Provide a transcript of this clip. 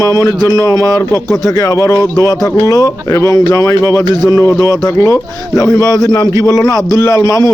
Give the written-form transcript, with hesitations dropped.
মামুনের জন্য আমার পক্ষ থেকে আবারও দোয়া থাকলো এবং জামাই বাবাজির জন্য দোয়া থাকলো। জামাই বাবাজির নাম কি বললো না? আব্দুল্লাহ আল মামুন।